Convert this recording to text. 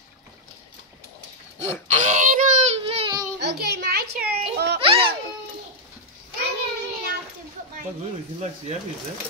Okay, my turn. Oh, no. I didn't even have to put my But really, he likes yummy, is it?